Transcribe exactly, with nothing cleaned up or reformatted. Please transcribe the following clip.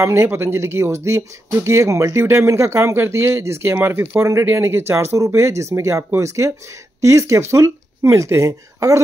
सामने है पतंजलि की औषधि, जो कि एक मल्टीविटामिन का काम करती है, जिसकी M R P four hundred यानी कि चार सौ रुपये है, जिसमें कि आपको इसके तीस कैप्सूल मिलते हैं। अगर।